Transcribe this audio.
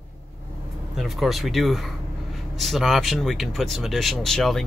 Then of course we do, this is an option, we can put some additional shelving.